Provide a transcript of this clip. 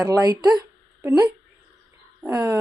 Light, പിന്നെ.